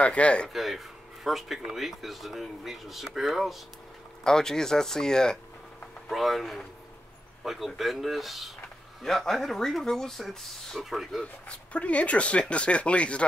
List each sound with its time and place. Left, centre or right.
0.0 s speech: left
0.5 s speech: centre
4.2 s speech: centre
6.0 s speech: centre
11.4 s speech: left